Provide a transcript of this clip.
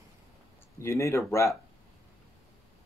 You need a wrap.